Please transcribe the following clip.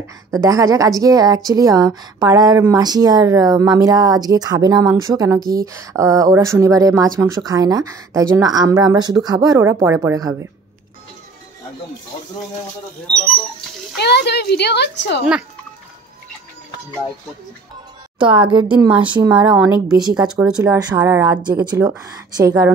তো দেখা যাক আজকে অ্যাকচুয়ালি পাড়ার মাসি আর মামিরা আজকে খাবে না মাংস, কেন কি ওরা শনিবারে মাছ মাংস খায় না, তাই জন্য আমরা শুধু খাবো আর ওরা পরে পরে খাবে। একদম ভদ্র মেয়ের মতো ধুয়ে ফেলো তো। এবার তুমি ভিডিও করছো? না, লাইভ করছি। তো আগের দিন মাসিমারা অনেক বেশি কাজ করেছিল আর সারা রাত জেগেছিল, সেই কারণে।